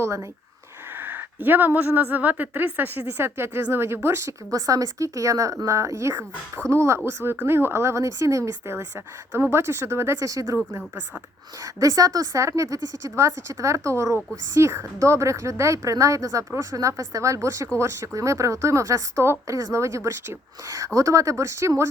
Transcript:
Я вам можу називати 365 різновидів борщиків, бо саме скільки я на їх впхнула у свою книгу, але вони всі не вмістилися. Тому бачу, що доведеться ще й другу книгу писати. 10 серпня 2024 року всіх добрих людей принагідно запрошую на фестиваль борщику горщику. І ми приготуємо вже 100 різновидів борщів. Готувати борщі можна.